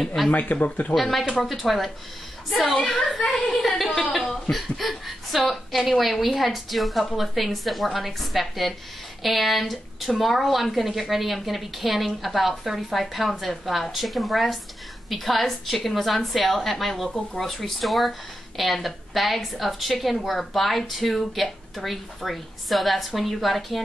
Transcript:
And Micah broke the toilet. And Micah broke the toilet. So anyway, we had to do a couple of things that were unexpected. And tomorrow I'm going to get ready. I'm going to be canning about 35 pounds of chicken breast because chicken was on sale at my local grocery store, and the bags of chicken were buy two, get three free. So that's when you got to can.